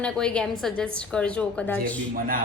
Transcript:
કોઈ game suggest કરજો કદાચ. જે બી મને.